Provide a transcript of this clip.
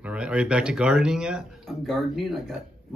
All right. Are you back to gardening yet? I'm gardening. I got